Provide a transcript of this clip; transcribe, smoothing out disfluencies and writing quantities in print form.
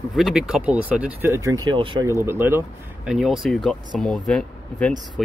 Really big cup holder, so I did fit a drink here, I'll show you a little bit later. And you got some more vents for